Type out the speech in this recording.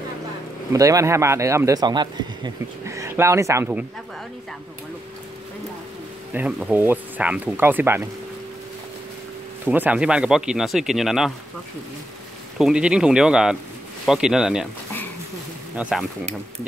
มันเดยมัน 5 บาท เออ เอามันเดยสองมัด แล้วเอานี่สามถุง แล้วก็เอานี่สามถุงมาลูก นี่ครับ โอ้โห สามถุง 90 บาทนี่ ถุงละ 30 บาทก็พอกินนะ ซื้อกินอยู่นะเนาะ พอกิน ถุงที่จริงถุงเดียวก็พอกินนั่นแหละเนี่ย เอาสามถุงครับ